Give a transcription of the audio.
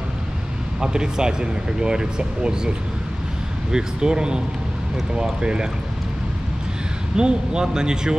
Отрицательный, как говорится, отзыв в их сторону этого отеля. Ну, ладно, ничего.